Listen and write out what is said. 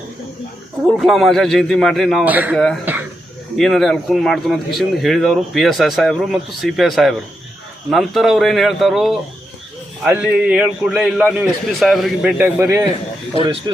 ಅಬುಲ್ ಕಲಾಂ ಆಜಾದ್ ಜಯಂತಿ ಮಾಡಿರಿ, ನಾವು ಅದಕ್ಕೆ ಏನಾರ ಅನುಕೂಲ ಮಾಡ್ತೀವಿ ಅಂತ ಕಿಶಿಂದ ಹೇಳಿದವರು PSI ಸಾಹೇಬರು ಮತ್ತು CPI ಸಾಹೇಬರು. ನಂತರ ಅವ್ರು ಏನು ಹೇಳ್ತಾರೋ ಅಲ್ಲಿ ಹೇಳ್ಕೂಡ್ಲೆ, ಇಲ್ಲ, ನೀವು SP ಸಾಹೇಬ್ರಿಗೆ ಭೇಟಿಯಾಗಿ ಬರ್ರಿ, ಅವ್ರು SP.